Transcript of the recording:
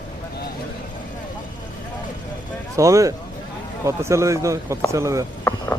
స్వామి కొత్త సెలవు తెచ్చినావు, కొత్త సెలవు.